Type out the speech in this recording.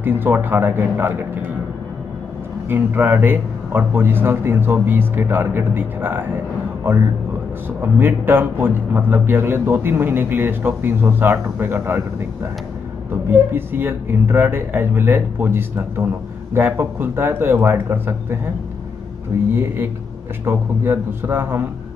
318 के टारगेट के लिए। इंट्राडे और पोजिशनल 320 के टारगेट दिख रहा है। और मिड टर्म मतलब कि अगले 2-3 महीने के लिए स्टॉक 360 रुपये का टारगेट दिखता है। तो BPCL intraday as well as positional दोनों गैप अप खुलता है तो अवॉइड कर सकते हैं। तो ये एक स्टॉक हो गया। दूसरा हम